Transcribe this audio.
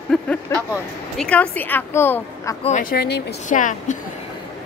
Ako. Ikaw si ako. Ako. My surname is siya.